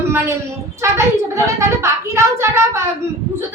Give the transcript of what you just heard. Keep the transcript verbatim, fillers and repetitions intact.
মানে উম, চাঁদা হিসেবে, তাহলে তাহলে বাকিরাও যারা বা, উম, পুজোতে।